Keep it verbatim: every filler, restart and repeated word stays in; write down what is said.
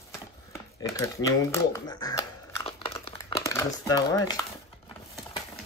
И как неудобно доставать.